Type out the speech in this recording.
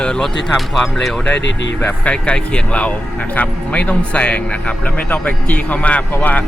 อรถที่ทำความเร็วได้ดีๆ แบบใกล้ๆเคียงเรานะครับ ไม่ต้องแซงนะครับ และไม่ต้องไปจี้เขามาก เพราะว่า